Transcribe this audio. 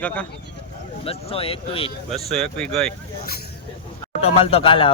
કાકા? 221. 221 ગઈ. મોટો માલ તો કાલે.